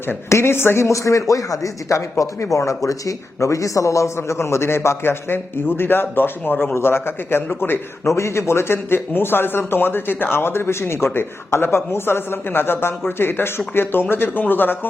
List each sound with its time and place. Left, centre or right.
0.3 s speech: left
0.9 s a man's voice: left
8.1 s speech: left